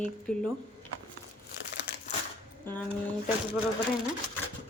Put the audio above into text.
1 kilo. आणि त्याचबरोबर आहे ना.